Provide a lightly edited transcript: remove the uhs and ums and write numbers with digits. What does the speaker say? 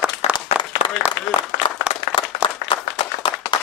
Great dude.